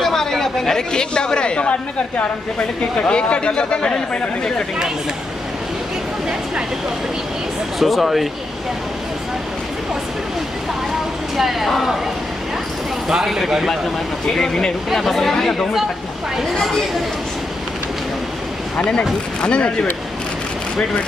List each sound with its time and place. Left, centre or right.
0.0 s speech: centre
7.8 s speech: centre
11.3 s speech: centre
13.1 s speech: centre
14.3 s speech: centre
18.8 s speech: left